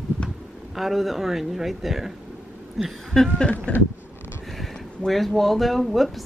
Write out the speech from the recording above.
Otto the orange right there. Where's Waldo? Whoops.